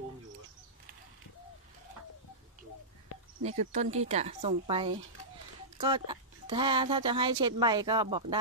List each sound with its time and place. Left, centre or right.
3.4 s speech: centre